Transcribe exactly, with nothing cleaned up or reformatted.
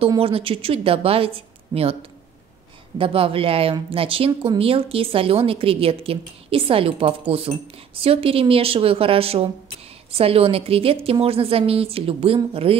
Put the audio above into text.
То можно чуть-чуть добавить мед. Добавляю в начинку мелкие соленые креветки и солю по вкусу. Все перемешиваю хорошо. Соленые креветки можно заменить любым рыбным.